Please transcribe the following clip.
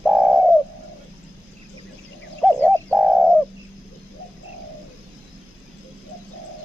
(no speech)